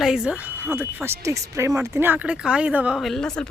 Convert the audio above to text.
ಅದಕ್ಕೆ ಫಸ್ಟಿಗೆ ಸ್ಪ್ರೇ ಮಾಡ್ತೀನಿ. ಆ ಕಡೆ ಕಾಯಿ ಇದಾವೆ, ಅವೆಲ್ಲ ಸ್ವಲ್ಪ.